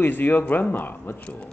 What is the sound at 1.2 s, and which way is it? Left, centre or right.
Speech, centre.